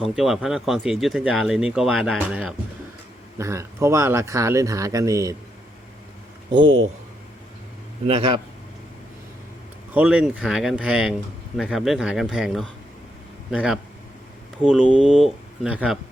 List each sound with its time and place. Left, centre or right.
0.0 s speech: centre
8.0 s speech: right
9.9 s speech: centre